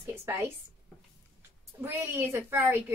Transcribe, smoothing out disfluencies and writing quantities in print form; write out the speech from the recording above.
Space. Really is a very good.